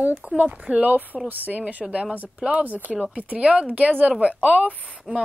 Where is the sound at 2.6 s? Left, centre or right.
Right.